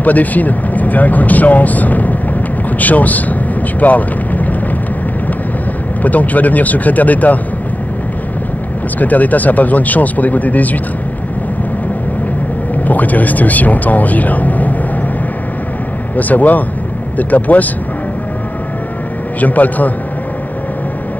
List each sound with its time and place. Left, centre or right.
0.0 s speech: left
3.8 s vehicle: left
6.0 s speech: left
9.0 s speech: left
12.8 s speech: left
16.2 s speech: left
19.4 s speech: left